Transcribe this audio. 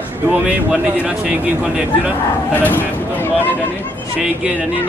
Duumee wanni jira, sheegiin kolleef jira, talannaafitoo waan jedhanii sheegii jedhanii.